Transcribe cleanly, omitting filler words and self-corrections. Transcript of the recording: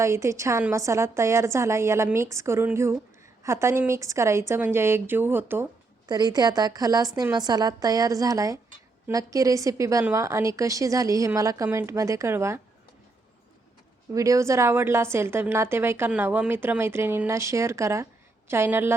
इथे छान मसाला तयार झाला, याला मिक्स करून घेऊ. हाताने मिक्स करायचं म्हणजे एकजीव होतो. तर इथे आता खलासनी मसाला तयार झाला आहे. नक्की रेसिपी बनवा आणि कशी झाली हे मला कमेंटमध्ये कळवा. व्हिडिओ जर आवडला असेल तर नातेवाईकांना व मित्रमैत्रिणींना शेअर करा. चॅनलला.